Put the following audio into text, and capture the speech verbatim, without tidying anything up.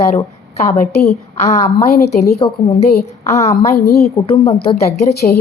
కాబట్టి ఆ అమ్మాయిని తెలియకముందే ఆ అమ్మాయిని ఈ కుటుంబంతో దగ్గర చేయి.